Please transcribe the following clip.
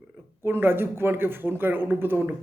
কোন রাজীব কুমারকে ফোন করেন অনুব্রত মণ্ডল?